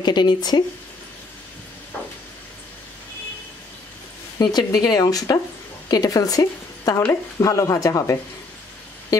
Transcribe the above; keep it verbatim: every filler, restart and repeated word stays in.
কেটে নিচ্ছি। নিচের দিকের এই অংশটা কেটে ফেলছি, তাহলে ভালো ভাজা হবে।